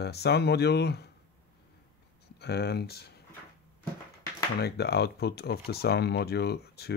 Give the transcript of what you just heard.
Sound module and connect the output of the sound module to